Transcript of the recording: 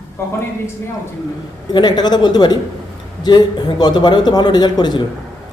কখনোই রিস্ক নেওয়া উচিত নয়। এখানে একটা কথা বলতে পারি যে গতবারেও তো ভালো রেজাল্ট করেছিল।